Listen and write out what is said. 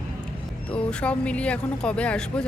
তো সব মিলিয়ে এখনও কবে আসবো।